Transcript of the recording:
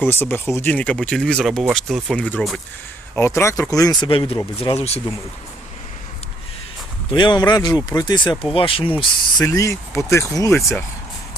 Коли себе холодильник або телевізор, або ваш телефон відробить. А от трактор, коли він себе відробить, зразу всі думають. То я вам раджу пройтися по вашому селі, по тих вулицях.